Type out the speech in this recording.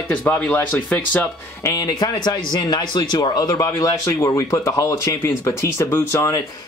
This Bobby Lashley fix-up, and it kind of ties in nicely to our other Bobby Lashley where we put the Hall of Champions Batista boots on it.